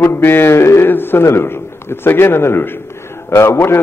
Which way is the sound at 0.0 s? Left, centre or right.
Left.